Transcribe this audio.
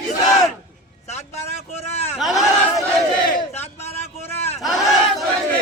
सातबारा कोरा, सातबारा कोरा.